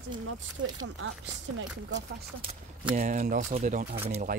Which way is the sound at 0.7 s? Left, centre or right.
Right.